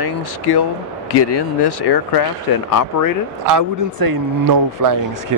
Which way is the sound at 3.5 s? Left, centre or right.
Right.